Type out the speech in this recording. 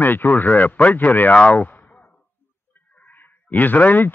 Уже потерял. Израильтяне.